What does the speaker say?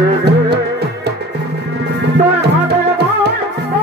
তোর।